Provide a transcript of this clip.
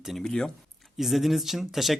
Biliyor. İzlediğiniz için teşekkür.